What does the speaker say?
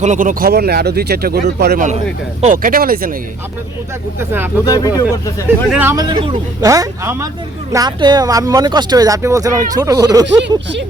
কোনো কোনো খবর নেই, আরো দুই চারটা গরুর পরে মনে হয়। ও কেটে ফেলাইছে নাকি? কোথায় ভিডিও করতেছেন? আমাদের গরু। হ্যাঁ। আমাদের গরু। না, আপনি, আমি মনে কষ্ট হয়ে যায়, আপনি বলছেন অনেক ছোট গরু।